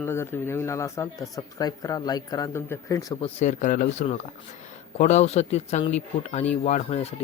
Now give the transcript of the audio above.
जर तुम्ही नवीन आला असाल तर सबस्क्राईब करा, लाईक करा आणि तुमच्या फ्रेंडसोबत शेअर करायला विसरू नका. खोडा ऊसातील चांगली फूट आणि वाढ होण्यासाठी.